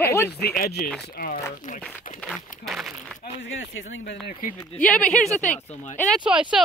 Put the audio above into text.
The edges are like. I was gonna say something, but then it creeped. Yeah, but here's the thing, so much. And that's why. So.